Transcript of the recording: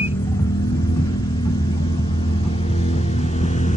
(no speech)